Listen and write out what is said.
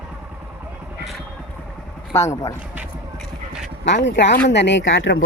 வாங்க போகலாம். வாங்க, கிராமம் தானே காட்டுறோம்.